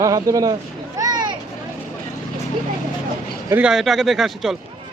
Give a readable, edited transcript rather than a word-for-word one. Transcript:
হাত দেবে না। এদিকে আয়, এটা আগে দেখে আসি, চল।